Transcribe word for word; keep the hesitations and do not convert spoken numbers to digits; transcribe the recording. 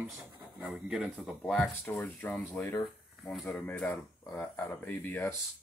Now we can get into the black storage drums later, ones that are made out of, uh, out of A B S.